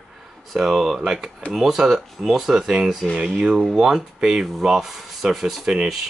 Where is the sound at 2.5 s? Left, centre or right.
Centre.